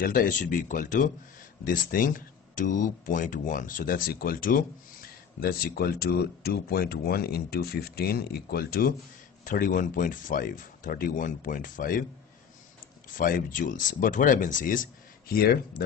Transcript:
Delta H should be equal to this thing 2.1. So that's equal to 2.1 into 15 equal to 31.5 joules. But what happens is here